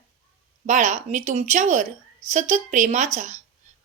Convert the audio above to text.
बाळा, मी तुमच्यावर सतत प्रेमाचा.